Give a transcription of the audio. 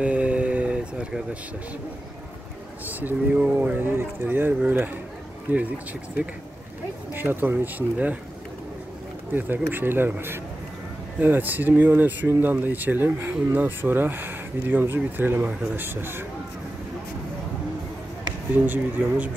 Evet arkadaşlar. Sirmione dedikleri yer böyle. Girdik çıktık. Şatonun içinde bir takım şeyler var. Evet, Sirmione suyundan da içelim. Ondan sonra videomuzu bitirelim arkadaşlar. Birinci videomuz bu.